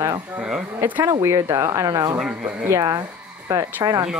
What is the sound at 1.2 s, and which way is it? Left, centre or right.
Speech, right.